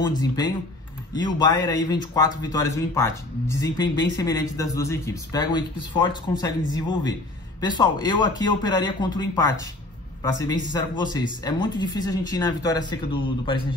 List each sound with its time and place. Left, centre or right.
0.0 s speech: centre